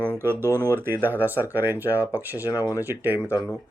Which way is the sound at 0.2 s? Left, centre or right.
Right.